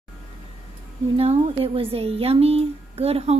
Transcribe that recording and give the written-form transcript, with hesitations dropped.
You know, it was a yummy, good home.